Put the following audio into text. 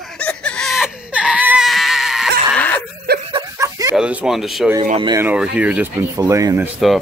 Guys, I just wanted to show you my man over here just been filleting this stuff.